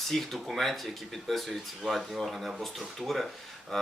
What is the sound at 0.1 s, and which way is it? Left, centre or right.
Speech, centre.